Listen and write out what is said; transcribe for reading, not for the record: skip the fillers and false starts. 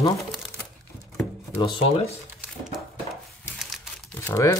¿No? Los sobres. Vamos a ver.